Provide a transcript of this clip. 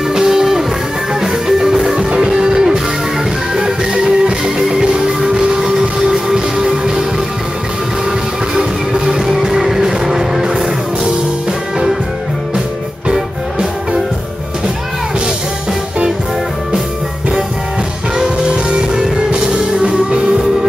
(no speech)